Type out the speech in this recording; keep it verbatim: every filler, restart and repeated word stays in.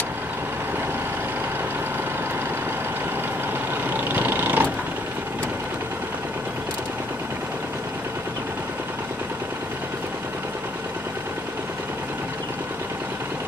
(no speech)